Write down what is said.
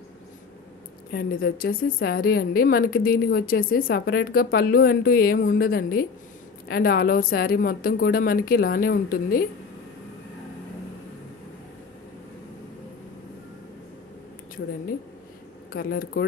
And ఇది వచ్చేసి శారీ అండి. మనకి దీనికి వచ్చేసి సపరేట్గా పళ్ళు అంటూ ఏమి ఉండదండి. And all over sari మొత్తం కూడా మనకి ఇలానే ఉంటుంది. చూడండి, కలర్ కూడా.